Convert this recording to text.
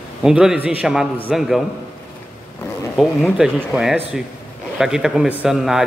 Um dronezinho chamado Zangão, muita gente conhece, para quem está começando na área.